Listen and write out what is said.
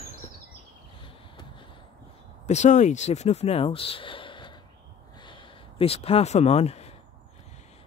Besides, if nothing else, this path I'm on